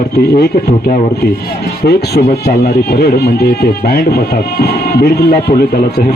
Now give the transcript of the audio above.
एक ठोक्यावरती एक सोबत चालणारी परेड म्हणजे ते बँड पथक. बीड जिल्हा पोलीस दलाचं हे.